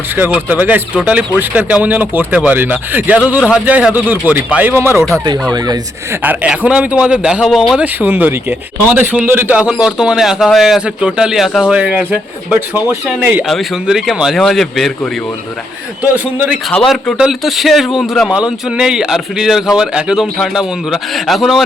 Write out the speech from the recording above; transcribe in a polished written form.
পরিষ্কার করতে হবে গাইজ। টোটালি পরিষ্কার কেমন যেন করতে পারি না, যত দূর হাত যায় তত দূর করি, পাইপ আমার ওঠাতেই হবে গাইজ। আর এখন আমি তোমাদের দেখাবো আমাদের সুন্দরীকে। আমাদের সুন্দরী তো এখন বর্তমানে একা হয়ে গেছে, টোটালি একা হয়ে গেছে, বাট সমস্যা নেই, আমি সুন্দরীকে মাঝে মাঝে বের করি বন্ধুরা। তো সুন্দরী খাবার টোটালি তো শেষ বন্ধুরা, মালঞ্চ নেই, আর ফ্রিজের খাবার একদম ঠান্ডা বন্ধুরা। এখন আমার।